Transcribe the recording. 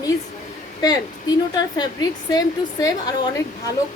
Kameez, pant তিনোটার fabric same to same আর অনেক ভালো।